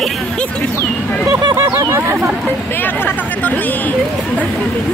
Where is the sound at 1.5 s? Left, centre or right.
Right.